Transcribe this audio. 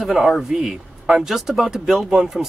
Of an RV. I'm just about to build one from